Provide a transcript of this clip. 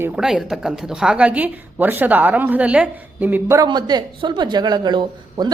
ಕೂಡ ಇರತಕ್ಕಂಥದ್ದು. ಹಾಗಾಗಿ ವರ್ಷದ ಆರಂಭದಲ್ಲೇ ನಿಮ್ಮಿಬ್ಬರ ಮಧ್ಯೆ ಸ್ವಲ್ಪ ಜಗಳಗಳು.